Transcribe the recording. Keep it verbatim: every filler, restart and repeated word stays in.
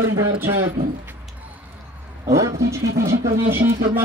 Darček. Loptičky, tí šikovnejší, keď máš.